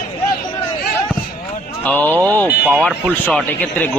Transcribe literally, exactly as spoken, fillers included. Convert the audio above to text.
ও, powerful shot এক্ষেত্রে।